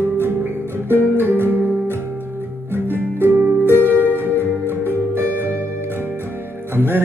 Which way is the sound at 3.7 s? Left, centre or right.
Right.